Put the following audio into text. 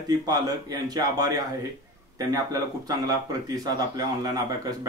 पालक यांचे आभारी आहे. त्यांनी आपल्याला खूप चांगला प्रतिसाद आपल्या ऑनलाईन अबॅकस.